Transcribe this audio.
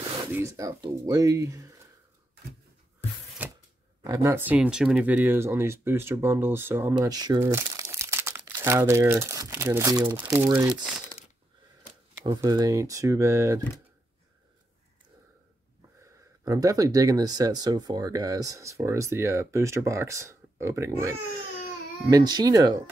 All these out the way. I've not seen too many videos on these booster bundles, so I'm not sure how they're going to be on the pull rates. Hopefully they ain't too bad. But I'm definitely digging this set so far, guys, as far as the booster box opening went. Minccino.